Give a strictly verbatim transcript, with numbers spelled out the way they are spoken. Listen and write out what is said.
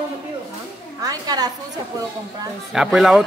Ah, en Cara Sucia puedo comprar. Ah, pues la otra.